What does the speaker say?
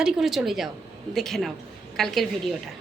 করে চলে যাও, দেখে নাও কালকের ভিডিওটা।